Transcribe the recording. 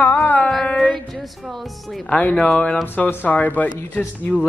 Hi. I just fell asleep. I know, and I'm so sorry, but you